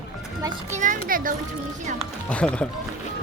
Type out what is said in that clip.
맛있긴 한데 너무 정신없어.